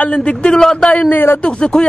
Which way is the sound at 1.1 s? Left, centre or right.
Left.